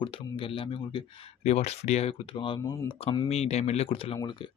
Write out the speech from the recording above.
கொடுத்துருவாங்க. எல்லாமே உங்களுக்கு ரிவார்ட்ஸ் ஃப்ரீயாகவே கொடுத்துருவாங்க. அதுவும் கம்மி டைமண்ட்லேயே கொடுத்துடலாம் உங்களுக்கு.